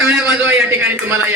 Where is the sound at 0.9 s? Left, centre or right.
Right.